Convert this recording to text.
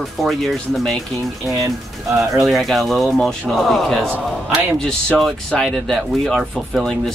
4 years in the making, and earlier I got a little emotional because I am just so excited that we are fulfilling this.